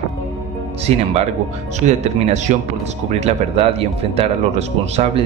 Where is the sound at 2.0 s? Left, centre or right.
Centre.